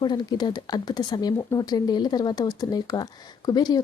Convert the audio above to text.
ఇది అద్భుత సమయము. 102 ఏళ్ల తర్వాత వస్తున్న యొక్క కుబేర.